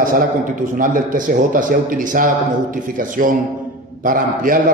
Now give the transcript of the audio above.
La Sala Constitucional del TSJ sea utilizada como justificación para ampliar la